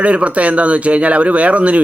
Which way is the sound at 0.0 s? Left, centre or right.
Right.